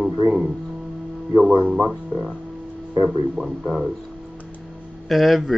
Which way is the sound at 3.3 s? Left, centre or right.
Centre.